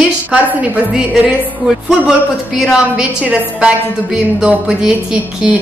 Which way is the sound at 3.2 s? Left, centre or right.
Right.